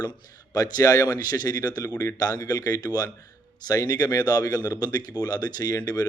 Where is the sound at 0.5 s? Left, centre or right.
Left.